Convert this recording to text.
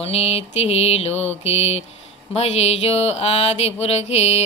नीती लोकी. भजिजो आदिपुरखी.